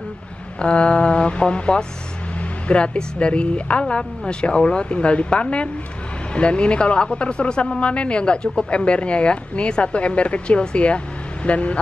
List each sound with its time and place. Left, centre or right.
0.6 s speech: left